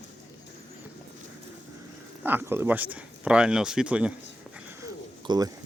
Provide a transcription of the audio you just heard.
А, коли бачите, правильне освітлення, коли.